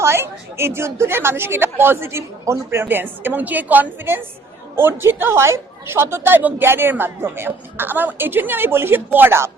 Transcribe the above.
হয় এই যুদ্ধটা মানুষকে একটা পজিটিভ অনুপ্রেরণা এবং যে কনফিডেন্স অর্জিত হয় সততা এবং জ্ঞানের মাধ্যমে। আমার এই জন্য আমি বলি যে পড়া।